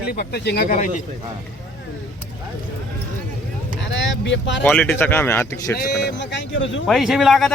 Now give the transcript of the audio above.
फक्त शेंगा करायची. क्वालिटीचं काम आहे आतिक शेटचं. पैसे बी लागत.